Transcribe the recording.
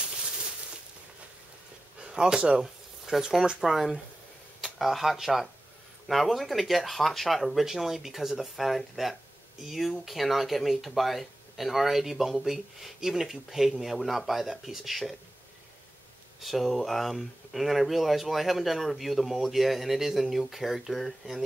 Also, Transformers Prime, Hotshot. Now, I wasn't going to get Hotshot originally because of the fact that you cannot get me to buy an RID Bumblebee. Even if you paid me, I would not buy that piece of shit. So, and then I realized, well, I haven't done a review of the mold yet, and it is a new character, and